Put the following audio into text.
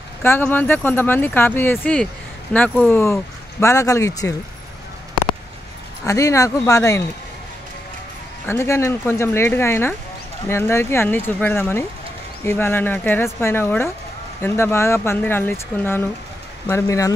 కాకపోతే కొంతమంది కాపీ చేసి నాకు బాధ కలిగించారు, అది నాకు బాధ అయింది. అందుకే నేను కొంచెం లేటుగా అయినా మీ అందరికీ అన్నీ చూపెడదామని ఇవాళ నా టెర్రస్ పైన కూడా ఎంత బాగా పందిరి అల్లించుకున్నాను. మరి మీరు.